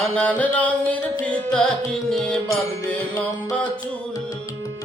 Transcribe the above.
নানান রঙের ফিতা কিনে বাঁধবে লম্বা চুল।